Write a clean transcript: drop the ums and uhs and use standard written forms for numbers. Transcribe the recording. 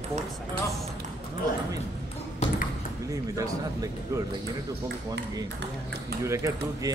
Both sides. No, I mean, believe me, that's not like good. Like you need to focus one game. Yeah. You record two games.